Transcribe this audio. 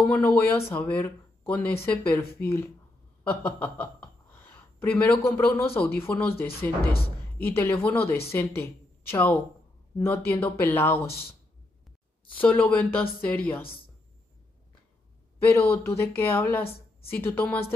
¿Cómo no voy a saber con ese perfil? Primero compra unos audífonos decentes y teléfono decente. Chao, no atiendo pelaos. Solo ventas serias. Pero ¿tú de qué hablas? Si tú tomaste